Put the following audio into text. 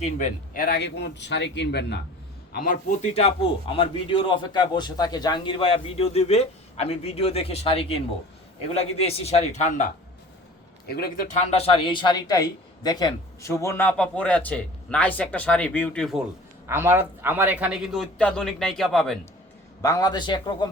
কিনবেন, এর আগে কোনো শাড়ি কিনবেন না। আমার প্রতিটা আপু আমার ভিডিওর অপেক্ষায় বসে থাকে, জাহাঙ্গীর ভাইয়া ভিডিও দিবে, আমি ভিডিও দেখে শাড়ি কিনবো। এগুলা কিন্তু এসি শাড়ি, ঠান্ডা, এগুলো কিন্তু ঠান্ডা শাড়ি। এই শাড়িটাই দেখেন সুবর্ণা আপা পরে আছে, নাইস একটা শাড়ি, বিউটিফুল। আমার এখানে কিন্তু অত্যাধুনিক নায়িকা পাবেন। বাংলাদেশে একরকম।